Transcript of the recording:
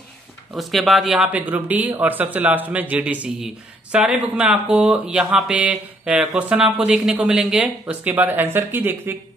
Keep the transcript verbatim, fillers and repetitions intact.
उसके बाद यहाँ पे ग्रुप डी और सबसे लास्ट में जीडीसीई। सारे बुक में आपको यहाँ पे क्वेश्चन आपको देखने को मिलेंगे। उसके बाद आंसर की देखते।